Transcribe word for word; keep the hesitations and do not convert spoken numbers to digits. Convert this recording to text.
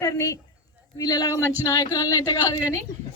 వీళ్ళలాగా మంచి నాయకురాలను అయితే కాదు కానీ.